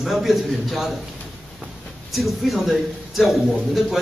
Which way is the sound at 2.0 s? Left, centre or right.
Centre.